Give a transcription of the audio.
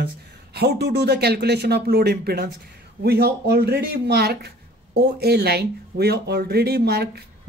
How to do the calculation of load impedance? We have already marked OA line. We have already marked.